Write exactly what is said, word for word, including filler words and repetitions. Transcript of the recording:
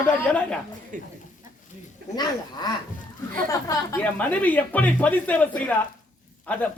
என்னங்க? என்னங்க? என் மனைவி எப்படி பதி சேவை செய்றா அத.